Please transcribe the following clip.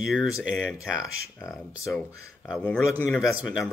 Years and cash. So when we're looking at investment numbers,